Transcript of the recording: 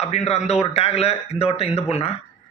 அப்படின்ற அந்த ஒரு டேக்கில் இந்த வட்டம் இந்த பொண்ணா?